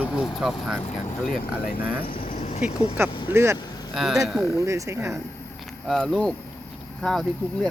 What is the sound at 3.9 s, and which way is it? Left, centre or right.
Speech, centre.